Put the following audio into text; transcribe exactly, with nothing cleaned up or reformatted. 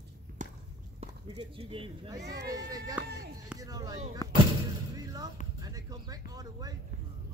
We get two games. I see they, they got, you know, like you got three love and they come back all the way.